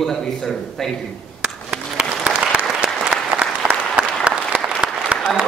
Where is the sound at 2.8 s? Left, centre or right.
Right.